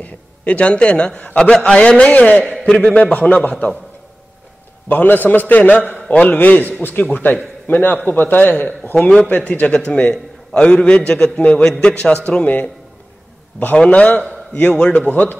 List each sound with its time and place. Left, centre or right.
0.0 s a man's voice: left
4.8 s a man's voice: left
9.1 s a man's voice: left
13.7 s a man's voice: left